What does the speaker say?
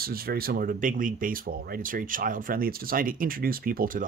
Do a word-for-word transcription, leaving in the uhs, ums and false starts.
Is very similar to Big League Baseball, right? It's very child-friendly. It's designed to introduce people to the